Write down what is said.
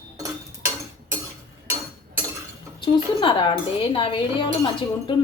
చూస్తున్నారా అండి నా వీడియోలు మంచిగా ఉంటున్నాయి?